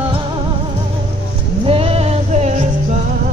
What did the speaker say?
Ne désespère pas.